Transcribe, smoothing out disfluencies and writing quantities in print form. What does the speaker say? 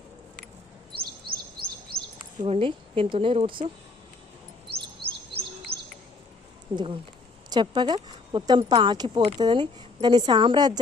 ఇదిగోండి ఎంత ఉన్నాయి రూట్స్. ఇదిగోండి చెప్పగా మొత్తం పాకిపోతుందని దాని సామ్రాజ్యం.